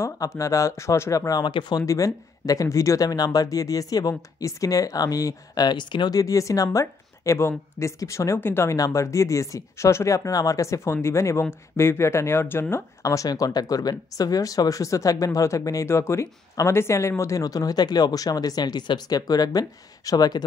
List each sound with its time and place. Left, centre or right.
0.4 s speech: left
1.4 s speech: left
1.8 s speech: left
6.1 s speech: left
8.7 s speech: left
13.0 s speech: left
17.2 s speech: left